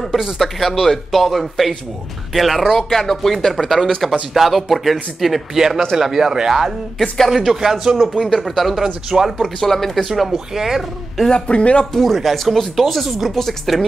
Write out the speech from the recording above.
Siempre se está quejando de todo en Facebook. Que La Roca no puede interpretar a un discapacitado porque él sí tiene piernas en la vida real. Que Scarlett Johansson no puede interpretar a un transexual porque solamente es una mujer. La primera purga es como si todos esos grupos extremistas